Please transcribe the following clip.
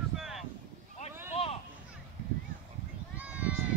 Watch the ball.